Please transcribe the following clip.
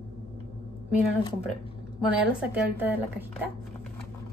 Miren lo que compré. Bueno, ya lo saqué ahorita de la cajita.